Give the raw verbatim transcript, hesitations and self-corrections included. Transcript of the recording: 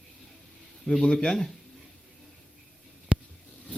Ви були п'яні?